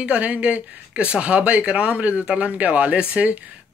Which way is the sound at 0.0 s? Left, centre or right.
Right.